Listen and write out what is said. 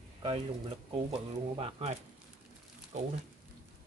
Cây lùng lực cũ bự luôn các bạn ơi. Cũ này.